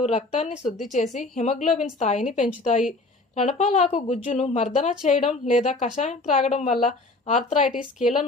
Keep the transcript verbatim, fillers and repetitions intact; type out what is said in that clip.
రక్తాన్ని శుద్ధి చేసి హిమోగ్లోబిన్ స్థాయిని పెంచుతాయి. రణపాలాకు గుజ్జును మర్దన చేయడం లేదా కషాయం త్రాగడం వల్ల ఆర్థరైటిస్, కీళ్ల.